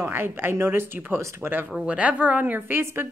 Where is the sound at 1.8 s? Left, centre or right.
Right.